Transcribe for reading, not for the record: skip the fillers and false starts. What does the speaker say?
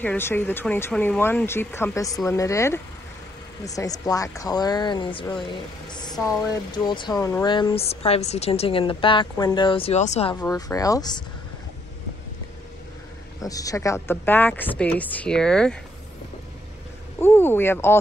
Here to show you the 2021 Jeep Compass Limited. This nice black color and these really solid dual tone rims, privacy tinting in the back windows. You also have roof rails. Let's check out the back space here. Ooh, we have all